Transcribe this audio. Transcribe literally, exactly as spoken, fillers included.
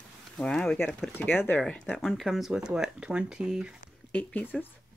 Wow, we gotta put it together. That one comes with what, twenty-eight pieces?